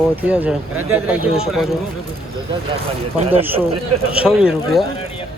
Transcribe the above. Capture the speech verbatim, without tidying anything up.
થયા છે. વકલ જોઈ શકો છો, પંદરસો છવ્વીસ રૂપિયા.